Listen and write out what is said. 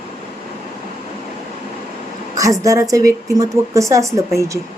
खासदाराचं व्यक्तिमत्व कसं असलं पाहिजे?